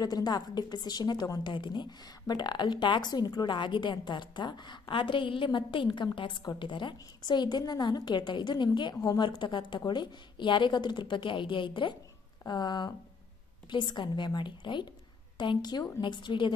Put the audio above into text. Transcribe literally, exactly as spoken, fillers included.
ಇರೋದ್ರಿಂದ ಆಫ್ಟರ್ ಡಿಪ್ರಿಸಿಯೇಷನ್ನೇ ತೊಗೊತಾ ಇದ್ದೀನಿ. ಬಟ್ ಅಲ್ಲಿ ಟ್ಯಾಕ್ಸು ಇನ್ಕ್ಲೂಡ್ ಆಗಿದೆ ಅಂತ ಅರ್ಥ. ಆದರೆ ಇಲ್ಲಿ ಮತ್ತೆ ಇನ್ಕಮ್ ಟ್ಯಾಕ್ಸ್ ಕೊಟ್ಟಿದ್ದಾರೆ. ಸೊ ಇದನ್ನು ನಾನು ಕೇಳ್ತಾ, ಇದು ನಿಮಗೆ ಹೋಮ್ವರ್ಕ್ ತಗ ತಗೊಳ್ಳಿ. ಯಾರಿಗಾದ್ರೂ ಇದ್ರ ಬಗ್ಗೆ ಐಡಿಯಾ ಇದ್ದರೆ ಪ್ಲೀಸ್ ಕನ್ವೆ ಮಾಡಿ, right? Thank you. Next ವಿಡಿಯೋದಲ್ಲಿ.